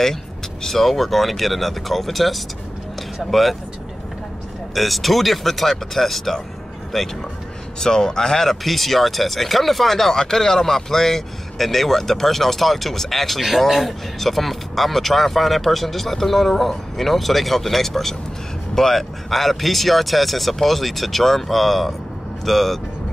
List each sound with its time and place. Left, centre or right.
0.0 s speech: centre
4.7 s speech: centre
7.8 s a man's voice: left
8.4 s speech: centre